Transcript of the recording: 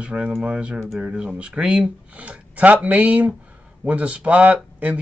Randomizer. There it is on the screen. Top name wins a spot in the